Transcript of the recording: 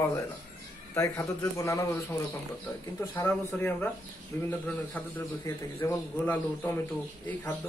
যায় না, তাই খাদ্যদ্রব্য নানাভাবে সংরক্ষণ করতে হয়। কিন্তু সারা বছরই আমরা বিভিন্ন ধরনের খাদ্যদ্রব্য খেয়ে থাকি, যেমন গোল আলু, টমেটো। এই খাদ্য।